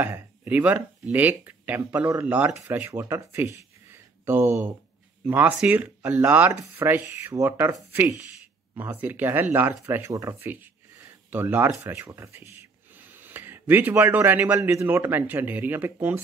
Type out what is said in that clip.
है? River, lake, temple और large fresh water fish. तो mahseer a large fresh water fish. Mahseer क्या है? Large fresh water fish. तो large fresh water fish. Which bird or animal is not mentioned here? यहाँ पे कौन